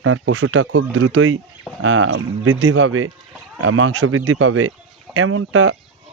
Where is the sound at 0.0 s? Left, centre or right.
Right.